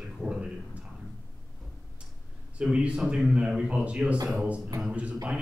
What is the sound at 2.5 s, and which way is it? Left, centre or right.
A man's voice, centre.